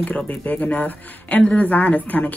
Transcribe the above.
It'll be big enough, and the design is kind of